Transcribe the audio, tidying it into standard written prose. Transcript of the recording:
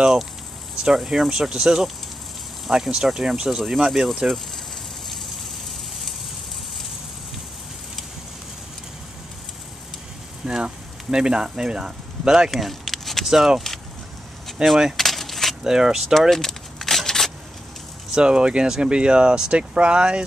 So start hear them start to sizzle. I can start to hear them sizzle. You might be able to. No, maybe not, maybe not. But I can. So anyway, they are started. So again, it's going to be steak fries.